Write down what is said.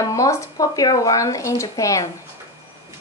The most popular one in Japan.